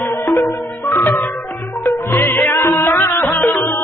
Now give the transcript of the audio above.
(no speech)